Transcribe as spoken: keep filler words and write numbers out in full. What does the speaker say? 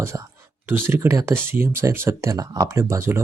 दुसरीकडे आता C M साहेब सत्याला आपल्या बाजूला.